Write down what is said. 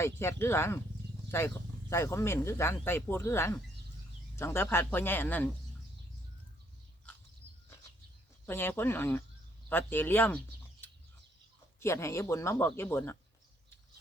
แชทคือกันใส่คอมเมนต์คือกันใส่โพสต์คือกัน ตั้งแต่พัดพ่อใหญ่อันนั้น พ่อใหญ่คนนั้นออสเตรเลียม เครียดให้ยายบุญมาบอกยายบุญอ่ะ